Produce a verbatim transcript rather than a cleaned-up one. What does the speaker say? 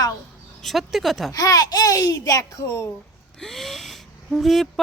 সত্যি কথা? হ্যাঁ, এই দেখো। ওরে।